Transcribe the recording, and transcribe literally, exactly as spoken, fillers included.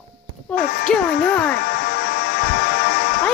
What's going on?